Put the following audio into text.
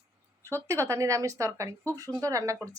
সত্যি কথা, নিরামিষ তরকারি খুব সুন্দর রান্না করছে।